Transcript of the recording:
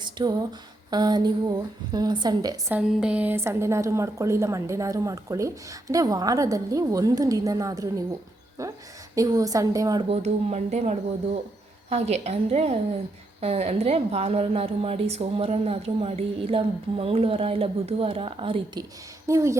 Next ನೀವು ಸಂಡೇನಾದ್ರು ಮಾಡ್ಕೊಳ್ಳಿ, ಇಲ್ಲ ಮಂಡೇನಾದ್ರು ಮಾಡ್ಕೊಳ್ಳಿ. ಅಂದರೆ ವಾರದಲ್ಲಿ ಒಂದು ದಿನನಾದರೂ ನೀವು ಸಂಡೇ ಮಾಡ್ಬೋದು, ಮಂಡೇ ಮಾಡ್ಬೋದು. ಹಾಗೆ ಅಂದರೆ ಭಾನುವಾರನಾದ್ರು ಮಾಡಿ, ಸೋಮವಾರನಾದರೂ ಮಾಡಿ, ಇಲ್ಲ ಮಂಗಳವಾರ, ಇಲ್ಲ ಬುಧವಾರ, ಆ ರೀತಿ ನೀವು.